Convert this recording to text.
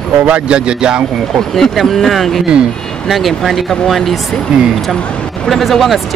Oba jjajja jangu ku mukolo. Nedda munnange, nange mpandiika buwandiisi. Mukulembeze gwanga.